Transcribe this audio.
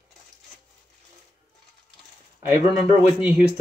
I remember Whitney Houston.